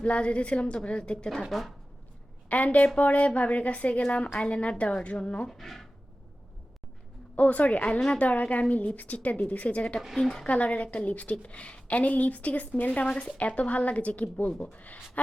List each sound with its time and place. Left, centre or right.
0.0 s a woman's voice: left
1.3 s speech: centre
2.5 s a woman's voice: left
5.5 s speech: centre
7.3 s a woman's voice: left
10.2 s speech: centre
10.4 s a woman's voice: left